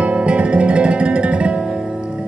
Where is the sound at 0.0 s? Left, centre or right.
Right.